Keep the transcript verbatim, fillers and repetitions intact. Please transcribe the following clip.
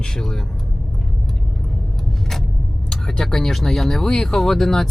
Хоча, звісно, я не виїхав в одинадцять.